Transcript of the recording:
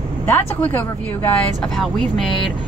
That's a quick overview, guys, of how we've made